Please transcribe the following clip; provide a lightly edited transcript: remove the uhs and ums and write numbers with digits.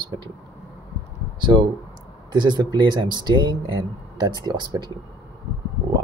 Hospital. So this is the place I'm staying, and that's the hospital. Wow.